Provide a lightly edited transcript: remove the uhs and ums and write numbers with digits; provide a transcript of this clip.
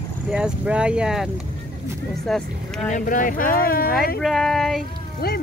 Yes, Brian. Usas. Bray, hi. Hi, Bri. Uy,